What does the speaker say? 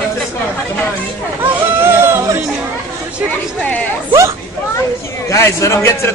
Guys, let them get to the